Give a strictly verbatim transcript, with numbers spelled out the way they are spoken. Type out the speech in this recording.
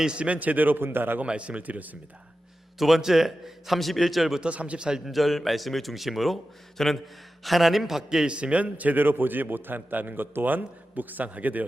있으면 제대로 본다라고 말씀을 드렸습니다. 두 번째, 삼십일 절부터 삼십삼 절 말씀을 중심으로 저는 하나님 밖에 있으면 제대로 보지 못한다는 것 또한 묵상하게 되었습니다.